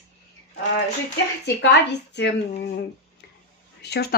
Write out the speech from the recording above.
Життя, цікавість. Що ж там?